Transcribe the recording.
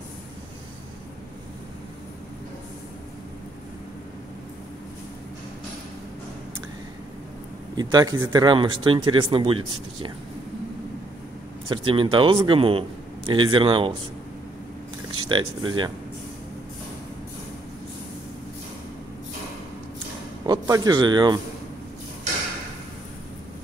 Итак, из этой рамы что интересно будет все-таки? Ассортиментовоз ГМО или зерновоз? Как считаете, друзья? Вот так и живем.